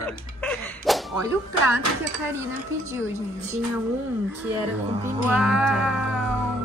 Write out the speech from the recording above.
Olha o prato que a Karina pediu, gente. Tinha um que era com pimenta. Uau!